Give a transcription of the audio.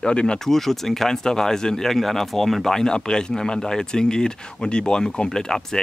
Dem Naturschutz in keinster Weise in irgendeiner Form ein Bein abbrechen, wenn man da jetzt hingeht und die Bäume komplett absägt.